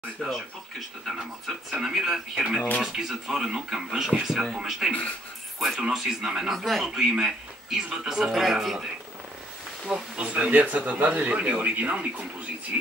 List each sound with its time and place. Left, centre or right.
0.3 s speech: centre
1.1 s speech: centre
6.5 s speech: centre
6.9 s speech: centre
9.8 s speech: right